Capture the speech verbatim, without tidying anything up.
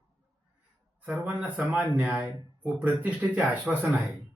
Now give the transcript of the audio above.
सर्वांना समान न्याय व प्रतिष्ठेचे आश्वासन आहे.